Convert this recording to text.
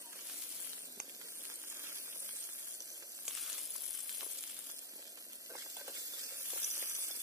(no speech)